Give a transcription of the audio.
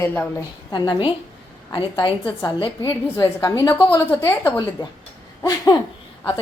लावलंय त्यांना मी. आणि ताईंचं चाललंय पीठ भिजवायचं का. मी नको बोलत होते तर बोलले द्या आता.